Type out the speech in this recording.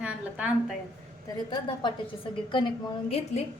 आणलं तर आणता येईल. तर इथं धपाट्याची सगळी कणिक म्हणून घेतली.